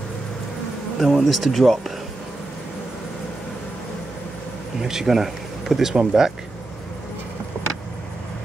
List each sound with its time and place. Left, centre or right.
0.9 s speech: centre
4.8 s speech: centre